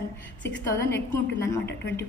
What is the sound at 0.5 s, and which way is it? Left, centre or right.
Speech, centre.